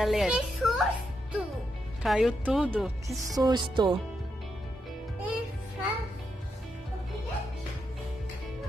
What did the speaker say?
Galera. Que susto! Caiu tudo. Que susto!